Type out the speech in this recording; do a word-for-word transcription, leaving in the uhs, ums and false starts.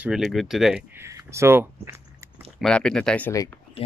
It's really good today. So, malapit na tayo sa lake.